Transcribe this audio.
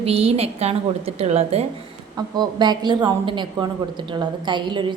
V നെക്കാണ് കൊടുത്തിട്ടുള്ളത്. അപ്പോൾ ബാക്കിൽ റൗണ്ട് നെക്കുമാണ് കൊടുത്തിട്ടുള്ളത്. കയ്യിലൊരു